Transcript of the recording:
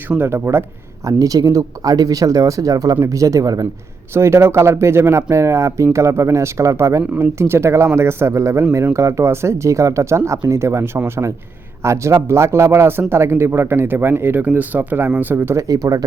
সুন্দর একটা প্রোডাক্ট। আর নিচে কিন্তু আর্টিফিশিয়াল দেওয়া আছে, যার ফলে আপনি ভিজাতে পারবেন। সো এটারও কালার পেয়ে যাবেন, আপনি পিঙ্ক কালার পাবেন, অ্যাশ কালার পাবেন, মানে 3-4টা কালার আমাদের কাছে অ্যাভেলেবেল। মেরুন কালারটাও আছে, যেই কালারটা চান আপনি নিতে পারেন, সমস্যা নাই। আর যারা ব্ল্যাক লাভার আছেন তারা কিন্তু এই প্রোডাক্টটা নিতে পারেন। এটাও কিন্তু সফট ডায়মন্ডসের ভিতরে এই প্রোডাক্টটা।